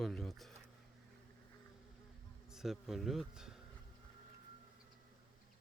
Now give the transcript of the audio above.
Польот. Це польот.